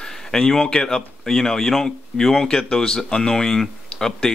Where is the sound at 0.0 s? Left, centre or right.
Centre.